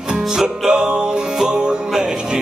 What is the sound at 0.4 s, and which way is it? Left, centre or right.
Music, centre.